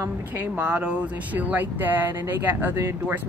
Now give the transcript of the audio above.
Became models and shit like that, and they got other endorsements.